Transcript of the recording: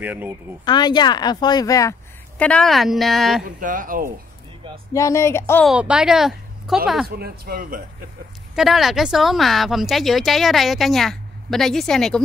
Notruf. À dạ, Feuerwehr. Cái đó là Und da auch. Dạ này, oh, beide. Khúc à. Alles 112. Cái đó là cái số mà phòng cháy chữa cháy ở đây cả nhà. Bên đây chiếc xe này cũng.